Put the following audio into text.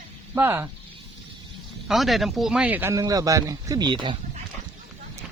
บ้า เอาได้น้ำพุมาอีกอันนึงแล้วบาดนี้คือดีแท้